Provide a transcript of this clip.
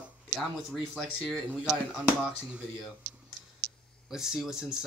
I'm with Reflex here, and we got an unboxing video. Let's see what's inside.